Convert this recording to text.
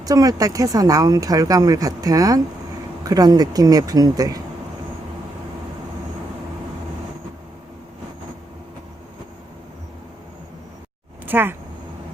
쪼물딱 해서 나온 결과물 같은 그런 느낌의 분들. 자,